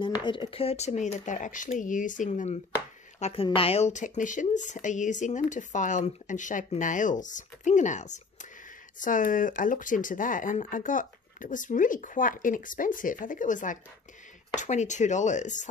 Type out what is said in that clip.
And it occurred to me that they're actually using them, like the nail technicians are using them to file and shape nails, fingernails. So I looked into that and I got, it was really quite inexpensive. I think it was like $22.